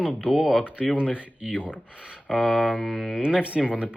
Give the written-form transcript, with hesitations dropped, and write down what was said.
До активних ігор. Не всім вони.